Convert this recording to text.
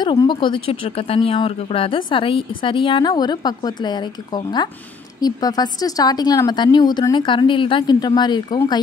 ரொம்ப கொதிச்சுட்ருக்க தண்ணியாகவும் இருக்கக்கூடாது. சரியான ஒரு பக்குவத்தில் இறக்கிக்கோங்க. இப்போ ஃபஸ்ட்டு ஸ்டார்டிங்கில் நம்ம தண்ணி ஊற்றுனோடனே கரண்டியில் தான் கிண்டுற மாதிரி இருக்கும்.